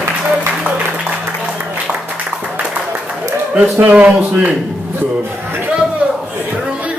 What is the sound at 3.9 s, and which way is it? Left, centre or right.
Speech, right.